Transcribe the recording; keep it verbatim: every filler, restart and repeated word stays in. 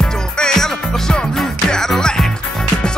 And a sunroof Cadillac.